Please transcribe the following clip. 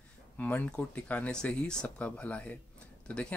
मन को टिकाने से ही सबका भला है। तो देखें।